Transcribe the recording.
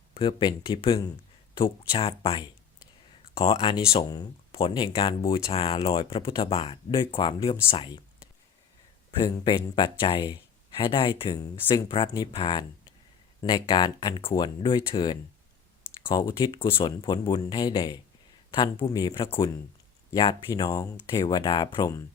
เพื่อเป็นที่พึ่งทุกชาติไป ขออานิสงส์ผลแห่งการบูชารอยพระพุทธบาทด้วยความเลื่อมใส พึงเป็นปัจจัยให้ได้ถึงซึ่งพระนิพพาน ในการอันควรด้วยเทิน ขออุทิศกุศลผลบุญให้แด่ท่านผู้มีพระคุณ ญาติพี่น้องเทวดาพรหม